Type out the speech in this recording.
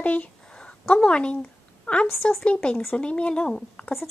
Good morning. I'm still sleeping, so leave me alone, because it's